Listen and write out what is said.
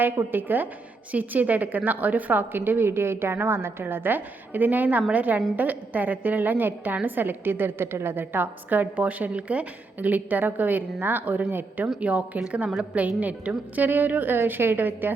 കുട്ടിക്ക് സ്റ്റിച്ച് ചെയ്തെടുക്കുന്ന ഒരു ഫ്രോക്കിന്റെ വീഡിയോ ആയിട്ടാണ് വന്നിട്ടുള്ളത്. ഇതിനായി നമ്മൾ രണ്ട് തരത്തിലുള്ള നെറ്റാണ് സെലക്ട് ചെയ്തെടുത്തിട്ടുള്ളത് കേട്ടോ. സ്കേർട്ട് പോർഷനിലേക്ക് ഗ്ലിറ്ററൊക്കെ വരുന്ന ഒരു നെറ്റും യോക്കിലേക്ക് നമ്മൾ പ്ലെയിൻ നെറ്റും ചെറിയൊരു ഷെയ്ഡ് വ്യത്യാസം.